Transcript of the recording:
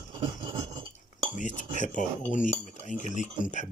Mit Peperoni, mit eingelegten Peperoni.